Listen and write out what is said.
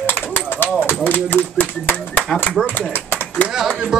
All you gotta do is push the button. Happy birthday. Yeah, happy birthday.